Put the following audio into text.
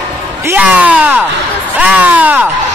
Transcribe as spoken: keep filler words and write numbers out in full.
Yeah! Ah!